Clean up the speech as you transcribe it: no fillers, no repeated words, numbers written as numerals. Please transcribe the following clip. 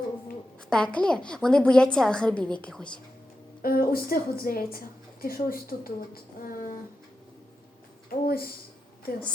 В пеклі вони бояться грибів якихось. Ось тих от, здається. Ті, що ось тут от. Ось тих.